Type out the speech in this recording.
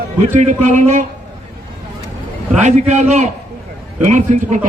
బుచ్చిరెడ్డిపాలెంలో రాజకీయాల్లో విమర్శించుకుంటాం.